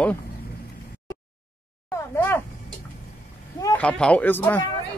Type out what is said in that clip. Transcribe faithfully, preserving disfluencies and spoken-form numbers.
Kakao essen wir.